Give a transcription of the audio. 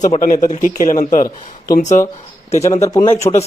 Button येतं, ते tick केल्यानंतर तुमचं त्याच्यानंतर पुन्हा एक छोटंसं.